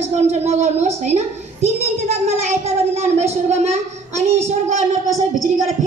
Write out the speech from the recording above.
गर्नुहुन्छ नगर्नुहोस् होइन। 3 दिन 3 रात मलाई आइतबार लानुभयो स्वर्गमा, अनि स्वर्ग नर्क सबै भित्री गएर।